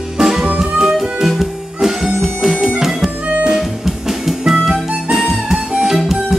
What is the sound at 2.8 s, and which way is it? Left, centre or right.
Music, centre.